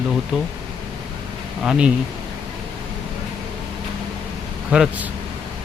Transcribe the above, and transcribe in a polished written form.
होतो आणि खरंच.